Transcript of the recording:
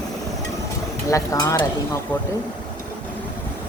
நல்லா காரம் அதிகமாக போட்டு.